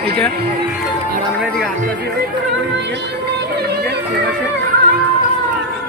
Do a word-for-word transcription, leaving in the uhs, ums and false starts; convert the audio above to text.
এটা। আর আমরা এদিকে হাঁটতেছি, ওইদিকে এদিকে।